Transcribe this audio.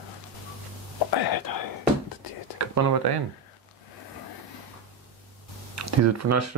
Alter, das geht. Kommt mal noch was ein. Dieses wunderschöne.